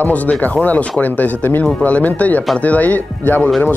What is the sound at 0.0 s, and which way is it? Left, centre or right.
Speech, left.